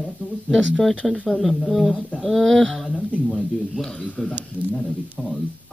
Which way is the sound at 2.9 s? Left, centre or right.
Left.